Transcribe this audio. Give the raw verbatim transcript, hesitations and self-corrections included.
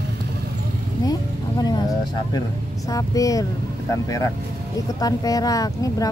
Ini apa nih Mas? Eh, sapir. Sapir. Ikutan perak. Ikutan perak. Ini berapa?